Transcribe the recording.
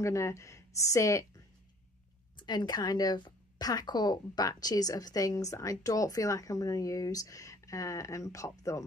I'm gonna sit and kind of pack up batches of things that I don't feel like I'm going to use and pop them.